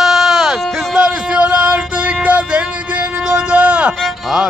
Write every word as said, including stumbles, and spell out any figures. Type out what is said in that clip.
Kızlar istiyor artık da zengin koca.